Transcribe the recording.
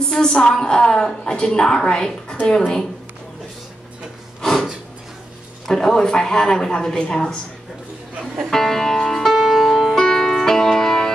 This is a song I did not write, clearly. But oh, if I had, I would have a big house.